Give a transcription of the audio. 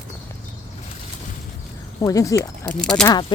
ฮู้จั่งซี้ อันบ่น่าไป